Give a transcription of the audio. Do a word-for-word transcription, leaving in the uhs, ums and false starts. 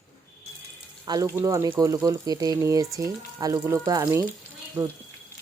আলুগুলো আমি গোল গোল কেটে নিয়েছি। আলুগুলোকে আমি।